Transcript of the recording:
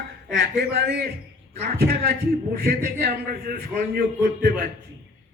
একেবারে কাছাকাছি বসে থেকে আমরা সেটা সংযোগ করতে পারছি।